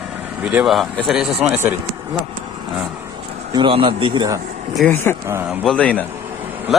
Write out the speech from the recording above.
Video भयो यसरी यसरी यसरी। ल। तिम्रो अनुहार देखिरह। बोल्दै हिँड। ल।